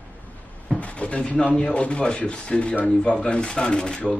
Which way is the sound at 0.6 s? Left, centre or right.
Left.